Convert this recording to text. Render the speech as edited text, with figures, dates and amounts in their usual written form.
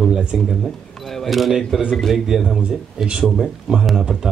Blessing करने। इन्होंने एक तरह से ब्रेक दिया था मुझे एक शो में, महाराणा प्रताप।